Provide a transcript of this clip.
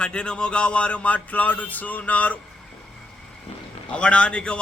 కఠినముగా వారు మాట్లాడుతున్నారు. అవడానికి.